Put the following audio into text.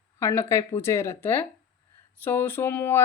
ಹಣ್ಣುಕಾಯಿ ಪೂಜೆ ಇರುತ್ತೆ. ಸೊ ಸೋಮವಾರ.